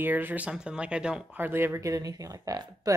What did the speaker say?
Years or something. Like I don't hardly ever get anything like that. But